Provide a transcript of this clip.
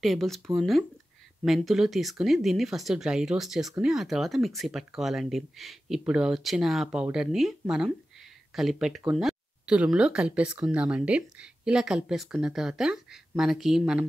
Table spoon మెంతులు తీసుకుని దీన్ని first dry roast చేసుకుని ఆ తర్వాత మిక్సీ పట్టుకోవాలండి. ఇప్పుడు వచ్చిన పౌడర్ని మనం కలిపెట్టుకున్న తురుములో కలిపేసుకుందామండి. ఇలా కలిపేసుకున్న తర్వాత మనకి మనం